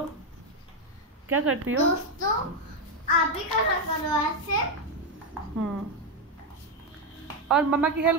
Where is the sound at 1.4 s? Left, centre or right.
Right.